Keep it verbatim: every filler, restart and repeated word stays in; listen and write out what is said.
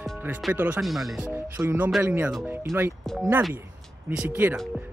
Respeto a los animales, soy un hombre alineado y no hay nadie, ni siquiera